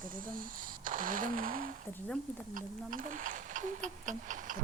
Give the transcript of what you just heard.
Dırıdım, dırıdım, dırıdım, dırıdım, dım, dım, dım, dım.